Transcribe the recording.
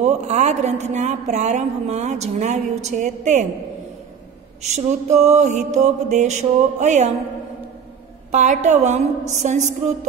આ ગ્રંથના પ્રારંભમાં જણાવ્યું છે તેમ શ્રુતો હિતોપદેશો અયમ પાટવમ સંસ્કૃતો.